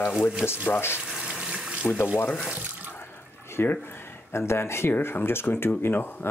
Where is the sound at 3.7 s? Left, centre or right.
Left.